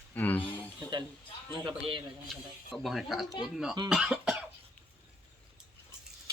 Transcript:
ยังแต่ยังกับเออะไรยังได้ เขาบ่ให้ขาดคนเนาะ อืม